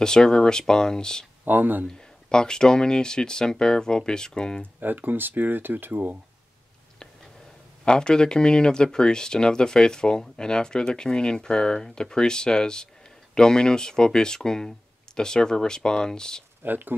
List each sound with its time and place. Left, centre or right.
0.0 s speech: centre
1.4 s speech: right
2.2 s speech: centre
4.7 s speech: right
7.8 s speech: centre
16.6 s speech: right